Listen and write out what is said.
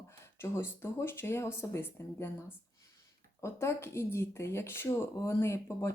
чогось того, що є особистим для нас. Отак і діти, якщо вони побачать